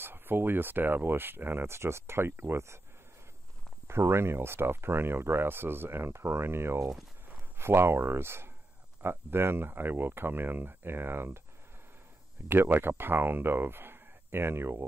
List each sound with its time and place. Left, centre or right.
0.0 s speech: right
3.8 s speech: right
12.4 s speech: right